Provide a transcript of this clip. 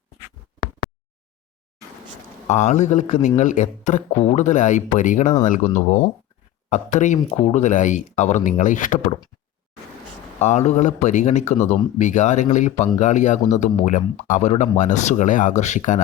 ആളുകൾക്ക് നിങ്ങൾ എത്ര കൂടുതലായി പരിഗണന നൽകുന്നുവോ അത്രയും കൂടുതലായി അവർ നിങ്ങളെ ഇഷ്ടപ്പെടും. ആളുകളെ പരിഗണിക്കുന്നതും വികാരങ്ങളിൽ പങ്കാളിയാകുന്നതും മൂലം അവരുടെ മനസ്സുകളെ ആകർഷിക്കാനാകും.